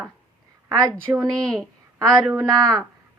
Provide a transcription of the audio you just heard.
అర్జుని, అరుణ.